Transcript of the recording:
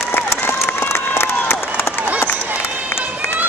What?